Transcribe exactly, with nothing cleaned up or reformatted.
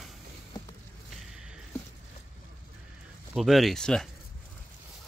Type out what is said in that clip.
Poberi sve.